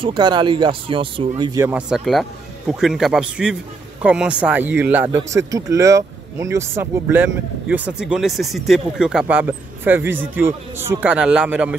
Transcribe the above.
Sou kanal irigasyon sou rivyè Masak la, pou ke nou kapab swiv kòman sa ye la. Donk se tout lè, moun yo san pwoblèm, yo santi gon nesesite pou ke yo kapab fè vizit yo sou kanal la, medam.